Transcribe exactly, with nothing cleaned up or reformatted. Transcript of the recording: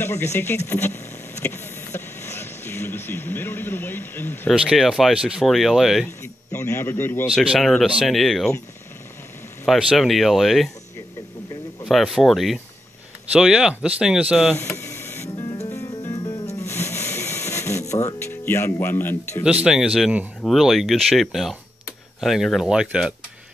Porque sé que There's K F I six forty L A, Don't have a goodwill six hundred San Diego, five seventy L A, five forty. So yeah, this thing is uh. Convert young women to this thing is in really good shape now. I think they're gonna like that.